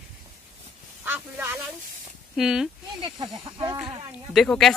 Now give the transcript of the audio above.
देखो कैसे।